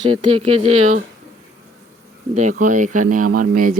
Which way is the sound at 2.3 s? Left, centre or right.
Right.